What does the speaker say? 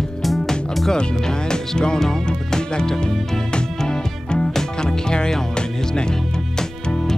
A cousin of mine that's gone on, but we'd like to kind of carry on in his name.